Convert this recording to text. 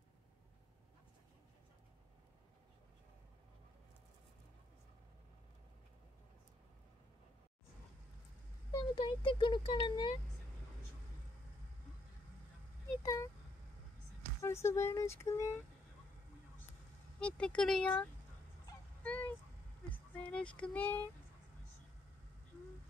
タムタ行ってくるからね。いた。お留守番よろしくね。行ってくるよ。はい。お留守番よろしくね。うん。